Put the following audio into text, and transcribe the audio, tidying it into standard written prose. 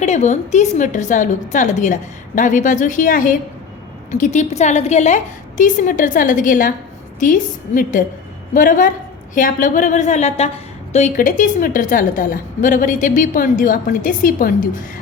इकडे वळून 30 मीटर चालत गेला. डावी बाजू ही आहे. किती चालत गेलाय? 30 मीटर चालत गेला. 30 मीटर, बरोबर. हे आपलं बरोबर झालं. आता तो इकडे 30 मीटर चालत आला, बरोबर. इथे बी पॉईंट देऊ आपण, इथे सी पॉईंट देऊ.